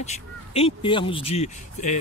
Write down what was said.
Em termos de